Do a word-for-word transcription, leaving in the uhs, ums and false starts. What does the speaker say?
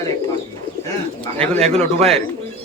এগুলো এগুলো দুবাইয়ের।